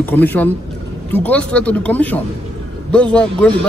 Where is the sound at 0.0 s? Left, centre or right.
Centre.